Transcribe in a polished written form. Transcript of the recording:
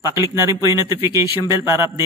Pa-click na rin po yung notification bell para update.